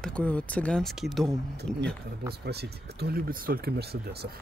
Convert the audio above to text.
Такой вот цыганский дом. Нет, надо было спросить, кто любит столько мерседесов?